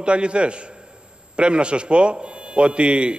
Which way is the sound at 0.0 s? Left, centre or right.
Right.